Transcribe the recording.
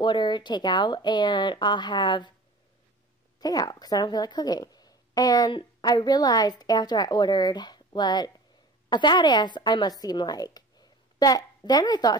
Order takeout and I'll have takeout because I don't feel like cooking. And I realized after I ordered what a fat ass I must seem like. But then I thought